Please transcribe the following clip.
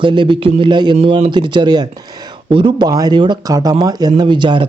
ലഭിക്കുന്നില്ല എന്ന് വേണം തിരിച്ചറിയാൻ. ഒരു ഭാര്യയുടെ കടമ എന്ന വിചാരത്തോടെ.